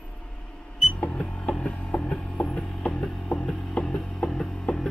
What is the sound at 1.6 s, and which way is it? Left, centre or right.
Music, left.